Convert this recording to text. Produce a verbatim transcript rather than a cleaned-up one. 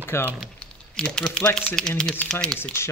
Um, it reflects it in his face. It shows.